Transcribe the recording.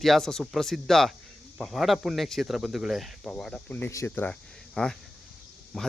ಇತಿಹಾಸ ಸುಪ್ರಸಿದ್ಧ ಪವಾಡ ಪುಣ್ಯಕ್ಷೇತ್ರ ಬಂಧುಗಳೇ, ಪವಾಡ ಪುಣ್ಯಕ್ಷೇತ್ರ. ಹಾಂ.